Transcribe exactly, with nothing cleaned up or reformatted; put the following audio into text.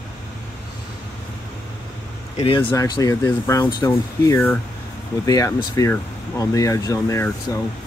It is actually, it is brownstone here with the atmosphere on the edge on there. So.